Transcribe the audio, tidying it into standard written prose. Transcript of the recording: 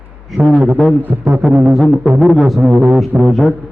Şu ana kadar takımımızın omurgasını oluşturacak.